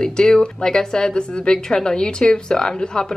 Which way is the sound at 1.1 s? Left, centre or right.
Left.